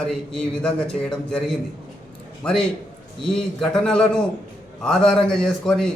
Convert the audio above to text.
మరి ఈ విధంగా చేయడం జరిగింది. మరి ఈ ఘటనలను ఆధారంగా చేసుకొని.